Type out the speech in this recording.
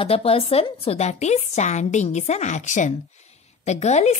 Other person. So that is standing is an action. The girl is